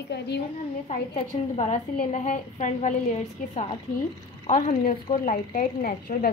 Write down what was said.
कर रही हूँ। हमने साइड सेक्शन दोबारा से लेना है फ्रंट वाले लेयर्स के साथ ही, और हमने उसको light light natural.